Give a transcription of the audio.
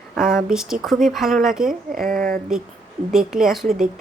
বৃষ্টি খুবই ভালো লাগে, দেখলে আসলে দেখতে।